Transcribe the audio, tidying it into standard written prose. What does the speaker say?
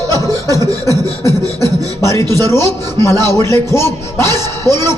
भारी तुझं रूप मला आवडलंय खूप. बस, बोलू नको.